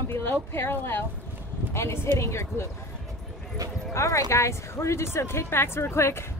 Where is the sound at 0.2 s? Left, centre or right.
Left.